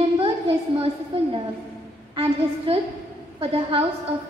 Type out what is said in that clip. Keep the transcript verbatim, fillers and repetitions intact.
Remembered his merciful love and his truth for the house of